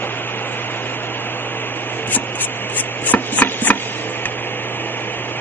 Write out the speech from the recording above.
(no speech)